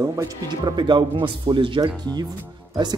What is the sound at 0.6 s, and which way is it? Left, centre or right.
Speech, right.